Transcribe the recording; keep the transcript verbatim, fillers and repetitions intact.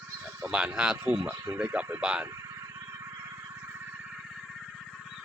ประมาณห้าทุ่มอ่ะถึงได้กลับไปบ้าน